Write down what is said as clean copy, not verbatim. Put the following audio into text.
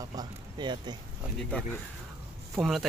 Pa. Ate. Dito. Pumunta.